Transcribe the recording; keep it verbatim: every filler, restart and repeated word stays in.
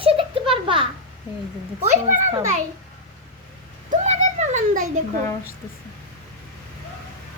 এসে দেখতে পারবা। এই যে ওই দেখছো অবস্থা। বারান্দায়, তোমাদের বারান্দায় দেখো। দাঁড়াও, আসতেছে।